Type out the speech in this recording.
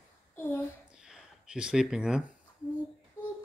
Yeah. She's sleeping, huh?